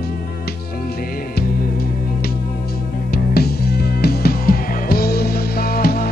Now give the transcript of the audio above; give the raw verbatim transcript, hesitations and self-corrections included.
Sule.